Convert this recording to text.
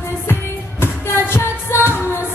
The city, got chucks on.